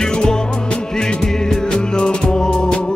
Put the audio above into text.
You won't be here no more.